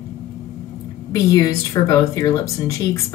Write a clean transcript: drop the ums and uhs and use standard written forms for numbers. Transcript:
Be used for both your lips and cheeks.